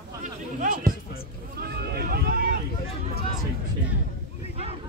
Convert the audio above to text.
Sing, sing.